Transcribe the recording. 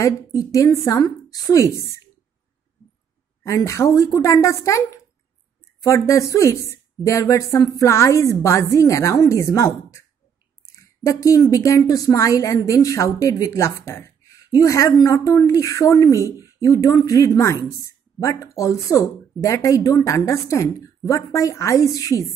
Had eaten some sweets. And how he could understand? For the sweets, there were some flies buzzing around his mouth. The king began to smile and then shouted with laughter, "You have not only shown me you don't read minds, but also that I don't understand what my eyes see.